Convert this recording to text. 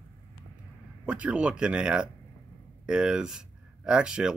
What you're looking at is actually a